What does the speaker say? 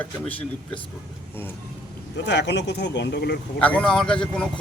একটা machine replace করবে। দাদা, এখনো কোথাও গন্ডগোলের খবর? এখনও আমার কাছে কোনো।